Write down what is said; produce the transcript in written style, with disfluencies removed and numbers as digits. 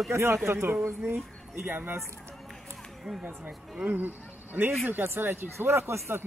Miattatok. Videózni. Igen, mert az... Meg. A nézőket szeretjük szórakoztatni.